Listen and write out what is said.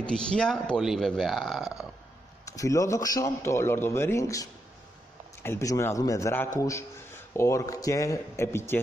Επιτυχία, πολύ βέβαια φιλόδοξο το Lord of the Rings. Ελπίζουμε να δούμε δράκους, ορκ και επικές.